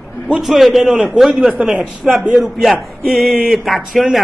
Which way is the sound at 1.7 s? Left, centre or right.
Centre.